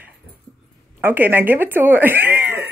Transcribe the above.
Okay, now give it to her.